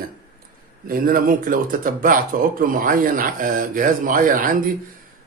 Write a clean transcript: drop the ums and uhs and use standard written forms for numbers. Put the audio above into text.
لأن أنا ممكن لو تتبعت عطل معين، جهاز معين عندي.